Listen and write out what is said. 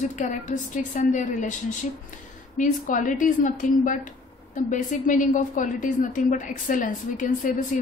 With characteristics and their relationship. Means quality is nothing but, the basic meaning of quality is nothing but excellence. We can say the